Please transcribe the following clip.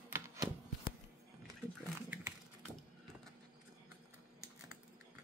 Paper here.